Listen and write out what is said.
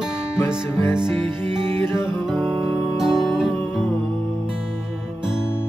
बस वैसी ही रहो।